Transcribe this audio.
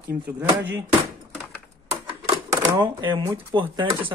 Marquímetro grande. Então é muito importante essa